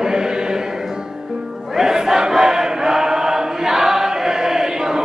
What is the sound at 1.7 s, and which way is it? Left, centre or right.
Chant, centre.